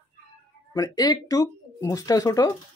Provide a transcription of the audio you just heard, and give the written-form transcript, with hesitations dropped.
মানে একটু মুখটাও ছোট।